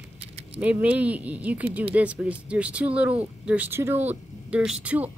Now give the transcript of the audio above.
Maybe you could do this because there's two